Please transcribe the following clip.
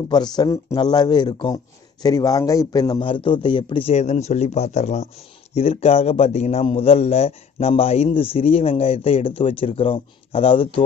100% நல்லாவே இருக்கும். சரி வாங்க, இப்போ இந்த மருத்துவத்தை எப்படி செய்யுதுன்னு சொல்லி பார்த்துடலாம். இதற்காக பார்த்திங்கன்னா முதல்ல நம்ம 5 சிறிய வெங்காயத்தை எடுத்து வச்சுருக்கிறோம். அதாவது.